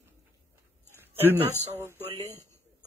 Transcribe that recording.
Ẹ káàsán gbogbo ilé.